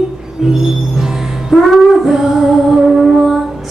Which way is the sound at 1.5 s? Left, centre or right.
Centre.